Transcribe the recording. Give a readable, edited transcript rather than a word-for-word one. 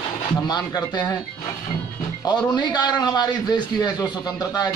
सम्मान करते हैं और उन्हीं कारण हमारी देश की जो स्वतंत्रता है।